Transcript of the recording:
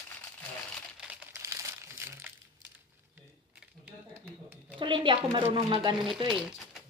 Actually, hindi ako marunong mag-ano nito eh.